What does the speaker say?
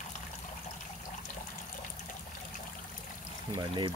My neighbor.